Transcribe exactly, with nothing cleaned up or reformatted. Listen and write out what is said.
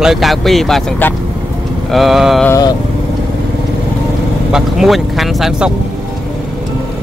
ផ្លូវកៅសិបពីរ បាទ សង្កាត់អឺបាទក្មួយ ខណ្ឌសែនសុខ។